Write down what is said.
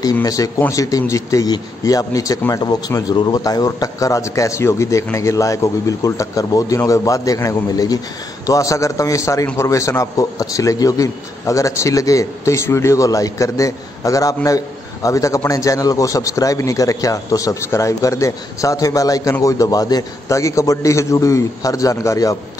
Team में से कौन सी टीम जीतेगी, ये आप नीचे कमेंट बॉक्स में ज़रूर बताएं। और टक्कर आज कैसी होगी, देखने के लायक होगी, बिल्कुल टक्कर बहुत दिनों के बाद देखने को मिलेगी। तो आशा करता हूँ ये सारी इन्फॉर्मेशन आपको अच्छी लगी होगी। अगर अच्छी लगे तो इस वीडियो को लाइक कर दें। अगर आपने अभी तक अपने चैनल को सब्सक्राइब नहीं कर रखा तो सब्सक्राइब कर दें, साथ में बेल आइकन को भी दबा दें ताकि कबड्डी से जुड़ी हुई हर जानकारी आप।